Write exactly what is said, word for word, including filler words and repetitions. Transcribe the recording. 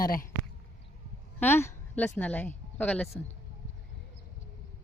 आहे. हां, लसणाला आहे बघा लसूण.